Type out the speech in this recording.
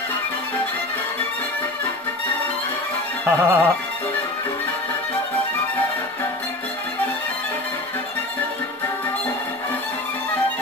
Ha ha.